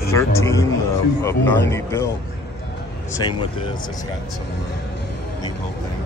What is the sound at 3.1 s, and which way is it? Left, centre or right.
Speech, centre.